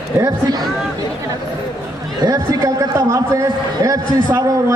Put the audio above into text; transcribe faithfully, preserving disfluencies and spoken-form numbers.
F C F C Calcutta versus F C Saror.